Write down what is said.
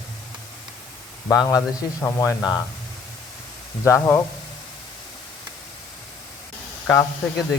বাংলাদেশি সময় না। যা হোক, কাছ থেকে।